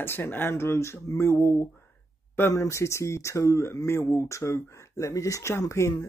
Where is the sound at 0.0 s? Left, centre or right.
Left.